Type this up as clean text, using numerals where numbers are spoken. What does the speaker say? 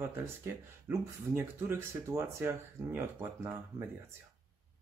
Obywatelskie lub w niektórych sytuacjach nieodpłatna mediacja.